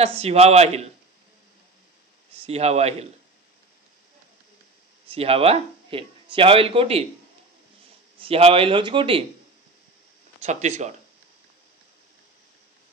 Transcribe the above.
Sihawa hill, Sihawa hill, Sihawa hill, Sihawa hill କୋଉଠି? Sihawa heel ହେଉଛି କୋଉଠି? ଛତିଶଗଡ଼।